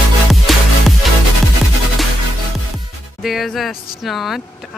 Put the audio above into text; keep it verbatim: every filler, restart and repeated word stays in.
There's an astronaut.